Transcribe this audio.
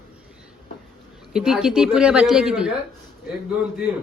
किती किती पुऱ्या बचल्या किती? एक, दोन, तीन.